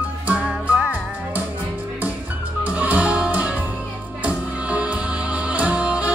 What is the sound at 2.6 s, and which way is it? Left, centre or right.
Music, right.